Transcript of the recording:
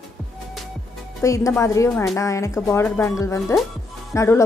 இப்போ இந்த மாதிரியும் வேண்டாம், எனக்கு பார்டர் பேங்கிள் வந்து நடுவில்.